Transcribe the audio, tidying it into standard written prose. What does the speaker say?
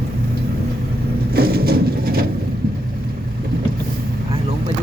ไปลงไปดู